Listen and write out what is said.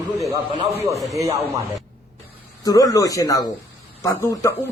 ထုတွေက ဘယ်လောက်ထိတော့ စတေးရဦးမှာလဲ။ သူတို့လိုချင်တာကို ဘယ်သူတဦး